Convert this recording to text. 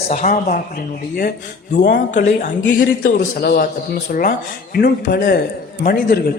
சஹாபாக்களினுடைய துஆக்களை அங்கீகரித்த ஒரு ஸலவாத் அப்படின்னு சொல்லலாம். இன்னும் பல மனிதர்கள்.